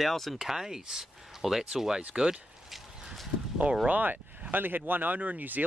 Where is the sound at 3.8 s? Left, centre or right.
Right.